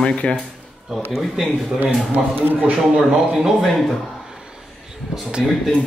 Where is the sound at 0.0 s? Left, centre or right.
Left.